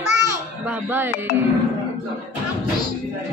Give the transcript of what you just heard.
बाबा आहे.